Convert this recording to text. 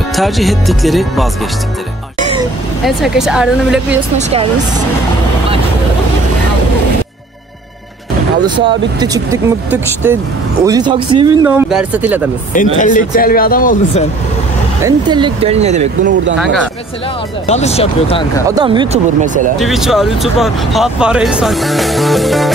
Tercih ettikleri, vazgeçtikleri. Evet arkadaşlar, Arda'nın vlog videosuna hoş geldiniz. Halı saha bitti, çıktık mıktık işte. Ozi taksiye bindi ama. Versatil adamız. Entelektüel bir adam oldun sen. Entelektüel ne demek? Bunu buradan Kanka. Mesela Arda. Dalış yapıyor kanka. Adam YouTuber mesela. Twitch var, YouTube var, Hub var, X var.